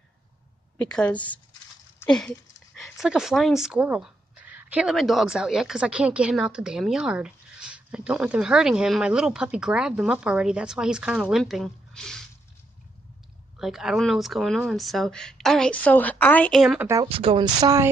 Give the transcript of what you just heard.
Because it's like a flying squirrel. I can't let my dogs out yet because I can't get him out the damn yard. I don't want them hurting him. My little puppy grabbed him up already. That's why he's kind of limping. Like, I don't know what's going on. So, all right. So, I am about to go inside.